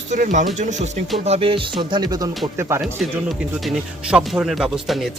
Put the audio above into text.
স্তরের মানুষ যেন সুশৃঙ্খলভাবে শ্রদ্ধা নিবেদন করতে পারেন সেজন্য কিন্তু তিনি সব ধরনের ব্যবস্থা নিয়েছেন।